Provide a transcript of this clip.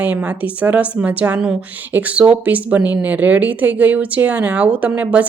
એમાંથી સરસ મજાનું એક 100 પીસ બનીને રેડી થઈ ગયું છે. અને આવું તમને.